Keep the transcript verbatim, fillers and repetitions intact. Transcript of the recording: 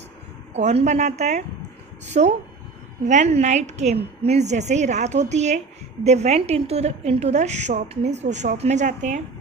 कौन बनाता है। So when night came, means जैसे ही रात होती है, they went into the into the shop, means वो शॉप में जाते हैं।